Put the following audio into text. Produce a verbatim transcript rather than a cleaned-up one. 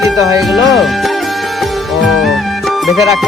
দিতে হয় এগুলো? ও, বেঁধে রাখতে।